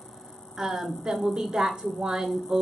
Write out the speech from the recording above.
Then we'll be back to one